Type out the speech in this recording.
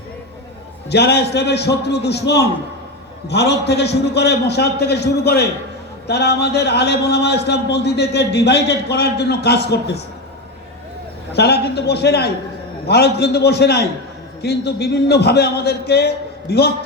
যারা ইসলামের শত্রু দুশ্মন, ভারত থেকে শুরু করে মোসাদ থেকে শুরু করে, তারা আমাদের আলেম ওলামা ইসলামপন্থীদেরকে ডিভাইডেড করার জন্য কাজ করতেছে। তারা কিন্তু বসে নাই, ভারত কিন্তু বসে নাই, কিন্তু বিভিন্নভাবে আমাদেরকে বিভক্ত।